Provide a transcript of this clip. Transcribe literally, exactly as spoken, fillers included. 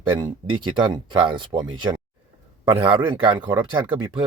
เป็น Digital Transformation ปัญหาเรื่องการคอร์รัปชันก็มีเพิ่ม